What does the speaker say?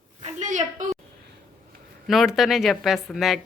అట్లా చెప్పు. నోటితోనే చెప్పేస్తుంది.